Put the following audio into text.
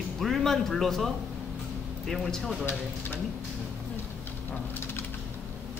물만 불러서 내용을 채워 넣어야 돼. 맞니? 어.